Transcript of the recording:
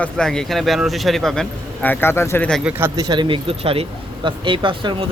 লেহেঙ্গা, এখানে বেনারসি শাড়ি পাবেন, কাতান শাড়ি থাকবে, খাদ্য শাড়ি, মেঘদূত শাড়ি, প্লাস এই পাঁচটার মধ্যে।